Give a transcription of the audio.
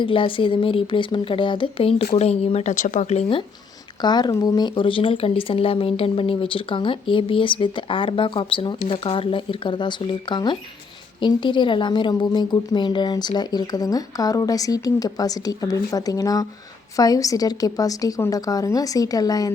Class எதுவுமே replacement கிடையாது. Paint கூட எங்கேயுமே டச்சப் ஆகலைங்க. கார் ரொம்பவுமே ஒரிஜினல் கண்டிஷனில் மெயின்டைன் பண்ணி வச்சுருக்காங்க. ABS with airbag ஆப்ஷனும் இந்த காரில் இருக்கிறதா சொல்லியிருக்காங்க. இன்டீரியர் எல்லாமே ரொம்பவுமே குட் மெயின்டெனன்ஸில் இருக்குதுங்க. காரோட சீட்டிங் கெப்பாசிட்டி அப்படின்னு பார்த்தீங்கன்னா 5 சீட்டர் கெப்பாசிட்டி கொண்ட காருங்க. சீட்டெல்லாம்.